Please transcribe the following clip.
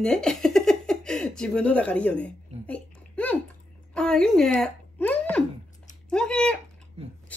ね。自分のだからいいよね。はい。うん。あ、いいね。うん。おいしい。